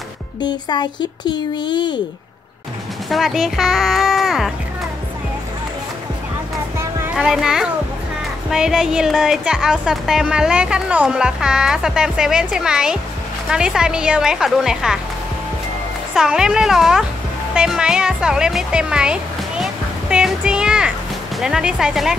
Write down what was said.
ดีไซน์คิดทีวี สวัสดีค่ะ อะไรนะ ไม่ได้ยินเลยจะเอาสแตมมาแลกขนมเหรอคะ สแตมเซเว่นใช่ไหมน้องดีไซน์มีเยอะไหมขอดูหน่อยค่ะสองเล่มเลยเหรอ เต็มไหมอะสองเล่มนี้เต็มไหม เต็มจริงอะแล้วน้องดีไซน์จะแลก